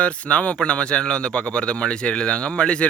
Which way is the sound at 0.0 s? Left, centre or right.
Left.